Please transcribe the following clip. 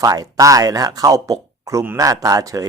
ฝ่ายใต้นะฮะเข้าปกคลุมหน้าตาเฉย